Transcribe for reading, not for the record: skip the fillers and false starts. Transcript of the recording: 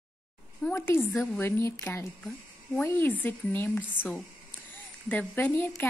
What is the vernier caliper? Why is it named so? The vernier